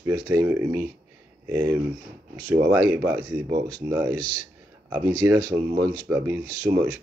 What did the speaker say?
Spare time out of me. So I want to get back to the boxing. That is, I've been saying this for months, but I've been so much.